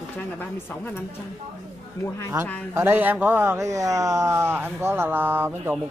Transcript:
Một chai là 36.500. Mua hai chai. Ở đây em có cái em có là bên chỗ.